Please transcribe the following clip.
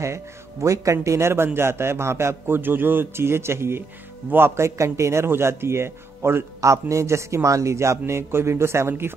है वो एक कंटेनर बन जाता है। वहाँ पे आपको जो जो चीज़ें चाहिए वो आपका एक कंटेनर हो जाती है। और आपने जैसे कि मान लीजिए आपने कोई विंडो 7 की